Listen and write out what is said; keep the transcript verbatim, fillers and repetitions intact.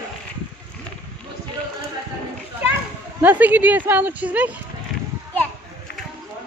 Nasıl gidiyor Esma Nur çizmek? Ye.